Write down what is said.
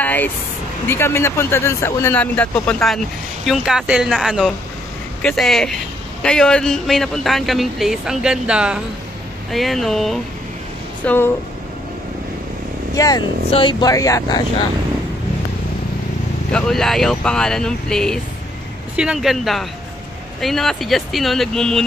Guys, hindi kami napunta dun sa una namin dapat pupuntahan, yung castle na ano. Kasi, ngayon, may napuntahan kaming place. Ang ganda. Ayan oh. So, yan. Soy bar yata siya. Kaulayaw pangalan ng place. Kasi ang ganda. Ayun na nga si Justin, oh, nagmumuni.